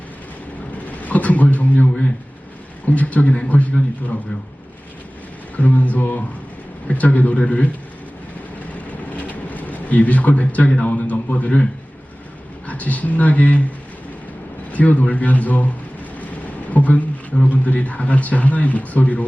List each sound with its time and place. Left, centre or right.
0.7 s a man's voice: left
5.5 s a man's voice: left
8.9 s speech: left
12.6 s speech: left
14.7 s a man's voice: left